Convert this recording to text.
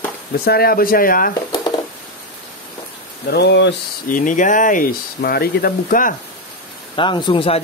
Besar ya busnya ya. Terus ini guys, mari kita buka. Langsung saja.